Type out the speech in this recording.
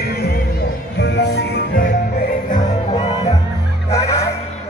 Y si vuelve la.